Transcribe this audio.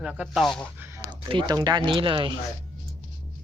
แล้วก็ต่อ ที่ตรงด้านนี้เลย